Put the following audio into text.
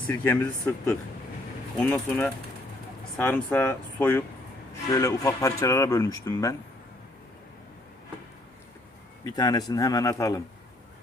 Sirkemizi sıktık. Ondan sonra sarımsağı soyup şöyle ufak parçalara bölmüştüm ben. Bir tanesini hemen atalım.